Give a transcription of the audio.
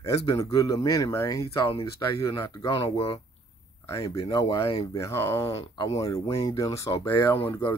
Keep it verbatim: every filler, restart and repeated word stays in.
That's been a good little minute, man. He told me to stay here, not to go nowhere. I ain't been nowhere. I ain't been home. I wanted a wing dinner so bad. I wanted to go to